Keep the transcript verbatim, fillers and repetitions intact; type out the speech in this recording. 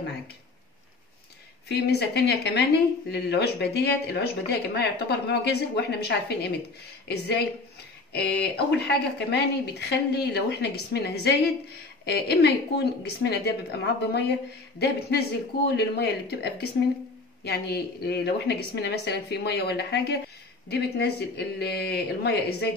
معاك. في ميزة تانية كمان للعشبه ديت، العشبه دي يا جماعة يعتبر معجزه وإحنا مش عارفين قيمتها إزاي. آه أول حاجة كمان بتخلي لو إحنا جسمنا زايد، آه اما يكون جسمنا ده بيبقى معبي مية، ده بتنزل كل المية اللي بتبقى في جسمنا. يعني لو إحنا جسمنا مثلا فيه مية ولا حاجة، دي بتنزل المية إزاي.